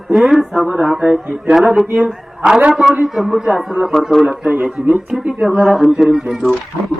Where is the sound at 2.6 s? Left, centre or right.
Centre.